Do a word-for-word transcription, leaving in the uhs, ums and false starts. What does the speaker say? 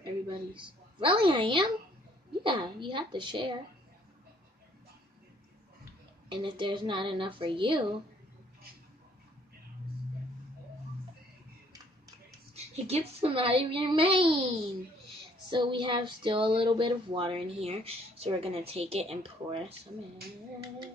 Everybody's. Really, I am? Yeah, you have to share. And if there's not enough for you, get some out of your mane. So we have still a little bit of water in here. So we're gonna take it and pour some in.